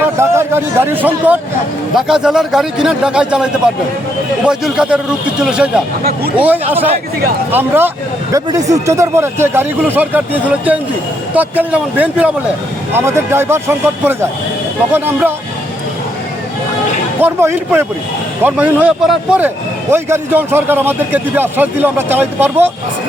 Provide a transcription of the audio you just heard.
ঢাকার গাড়ি, গাড়ির সংকট, ঢাকা জেলার গাড়ি কিনে ঢাকায় চালাইতে পারবে। ওবায়দুল কাদেরের উক্তি ছিল সেইটা। ওই আশায় আমরা বিপিডিসি উচ্ছেদের পরে যে গাড়িগুলো সরকার দিয়েছিল চেঞ্জি, তৎকালীন আমার বিএনপির আমলে আমাদের ড্রাইভার সংকট পড়ে যায়, তখন আমরা কর্মহীন হয়ে পড়ি। কর্মহীন হয়ে পড়ার পরে ওই গাড়ি যখন সরকার আমাদেরকে দিবে আশ্বাস দিল আমরা চালাইতে পারবো।